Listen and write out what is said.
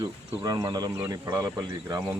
తూప్రాన్ మండలంలోని పడాలపల్లి గ్రామం.